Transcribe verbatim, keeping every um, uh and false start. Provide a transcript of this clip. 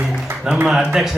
ನಮ್ಮ ಅಧ್ಯಕ್ಷ.